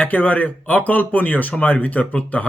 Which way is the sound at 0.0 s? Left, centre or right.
Left.